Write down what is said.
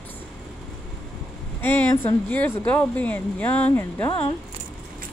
And some years ago, being young and dumb,